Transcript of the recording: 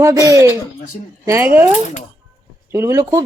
হবে। হ্যাঁ গো, চুলগুলো খুব।